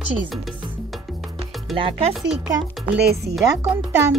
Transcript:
Chismes. La cacica les irá contando.